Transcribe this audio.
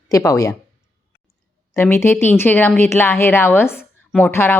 ते पाहूया. तर मी इथे 300 ग्राम घेतला आहे रावस, मोठा.